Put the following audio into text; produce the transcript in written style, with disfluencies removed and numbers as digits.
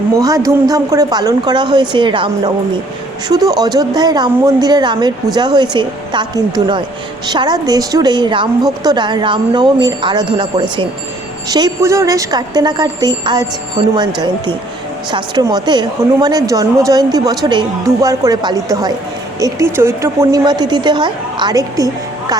মহা ধুমধাম করে পালন করা হয়েছে রামনবমী। শুধু অযোধ্যায় রাম মন্দিরে রামের পূজা হয়েছে তা কিন্তু নয়, সারা দেশ জুড়েই রাম ভক্তরা রামনবমীর আরাধনা করেছেন। সেই পুজোর রেশ কাটতে না কাটতেই আজ হনুমান জয়ন্তী। শাস্ত্র মতে হনুমানের জন্ম জয়ন্তী বছরে দুবার করে পালিত হয়। একটি চৈত্র পূর্ণিমা তিথিতে হয়, আরেকটি।